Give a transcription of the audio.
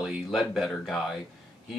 Ledbetter guy.